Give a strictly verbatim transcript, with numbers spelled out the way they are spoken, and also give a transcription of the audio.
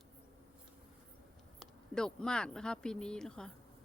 ดกมากนะคะ ปีนี้นะคะ